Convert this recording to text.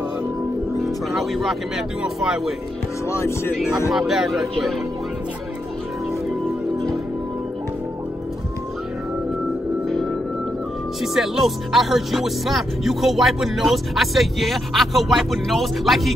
You know how we rocking, man. 315 way. Slime shit, man. Hop in my bag right quick. She said, Los, I heard you was slime. You could wipe a nose. I said, yeah, I could wipe a nose. Like he